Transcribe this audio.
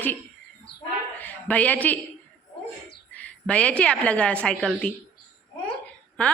भैयाची, भैयाची आपल्या सायकल ती. हा.